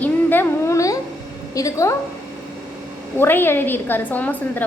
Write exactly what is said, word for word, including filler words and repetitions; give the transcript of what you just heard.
இந்த மூணு இதுக்கும் உரை எழுதியிருக்காரு சோமசுந்தர.